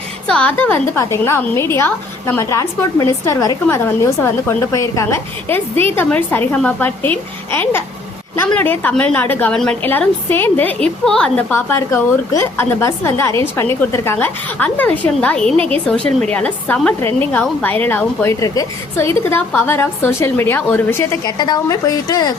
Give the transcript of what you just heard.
So அதை வந்து பார்த்தீங்கன்னா மீடியா நம்ம டிரான்ஸ்போர்ட் மினிஸ்டர் வரைக்கும் அதை வந்து நியூஸை வந்து கொண்டு போயிருக்காங்க. S, Zee Tamil, Sa Re Ga Ma Pa team and நம்மளுடைய தமிழ்நாடு கவர்மெண்ட் எல்லாரும் சேர்ந்து இப்போ அந்த பாப்பா இருக்க ஊருக்கு அந்த பஸ் வந்து அரேஞ்ச் பண்ணி கொடுத்துருக்காங்க. அந்த விஷயம் தான் இன்னைக்கு சோஷியல் மீடியாவில் செம்ம ட்ரெண்டிங்காகவும் வைரலாகவும் போயிட்டு இருக்கு. ஸோ இதுக்கு தான் power of social media. ஒரு விஷயத்தை கெட்டதாகவுமே போயிட்டு.